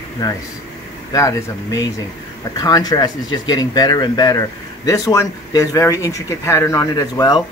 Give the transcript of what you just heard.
Nice. That is amazing. The contrast is just getting better and better. This one, there's very intricate pattern on it as well.